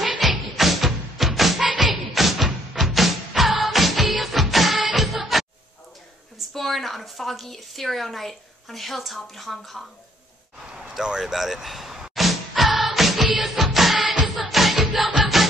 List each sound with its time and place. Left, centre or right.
0.2 s music: centre
6.5 s a woman's voice: centre
11.0 s music: centre
13.9 s music: right
14.2 s music: centre